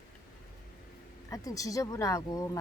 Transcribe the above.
하여튼 지저분하고.